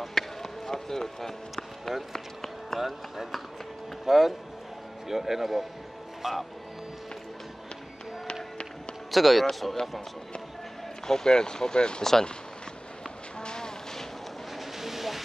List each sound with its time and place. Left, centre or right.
0.0 s a sound: centre
2.7 s speech: centre
9.1 s speech: centre
11.1 s speech: left
12.0 s speech: centre
13.4 s vehicle: left
14.8 s train: centre